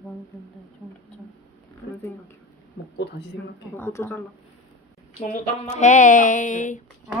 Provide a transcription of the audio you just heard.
그런 생각이야. 먹고 다시 생각해. 먹고 또 잘라. 너무 땀 헤이.